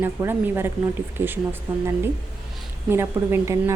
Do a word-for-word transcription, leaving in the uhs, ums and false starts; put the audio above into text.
కూడా మీ వరకు నోటిఫికేషన్ వస్తుందండి. మీరు అప్పుడు వెంటనే.